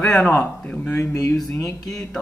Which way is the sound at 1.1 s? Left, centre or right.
Left.